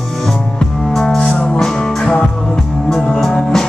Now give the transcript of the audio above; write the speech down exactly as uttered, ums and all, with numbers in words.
Someone to call in the middle of the night.